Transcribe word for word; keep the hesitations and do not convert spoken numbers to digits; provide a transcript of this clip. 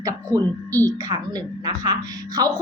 กับคุณอีกครั้งหนึ่งนะคะเขา